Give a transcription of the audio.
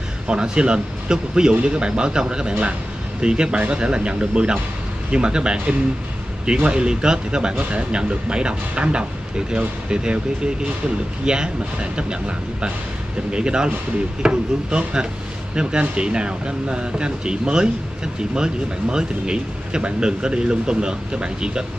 Hoặc nó sẽ lên chút. Ví dụ như các bạn bỏ công ra các bạn làm thì các bạn có thể là nhận được 10 đồng, nhưng mà các bạn in chuyển qua Elicut thì các bạn có thể nhận được 7 đồng, 8 đồng, tùy theo cái giá mà khách hàng chấp nhận làm chúng ta. Thì mình nghĩ cái đó là một cái điều, cái phương hướng tốt ha. Nếu mà các anh chị nào, các anh chị mới, những cái bạn mới thì mình nghĩ các bạn đừng có đi lung tung nữa, các bạn chỉ có.